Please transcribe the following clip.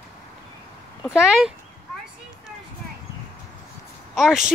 Okay? RC Thursday. RC.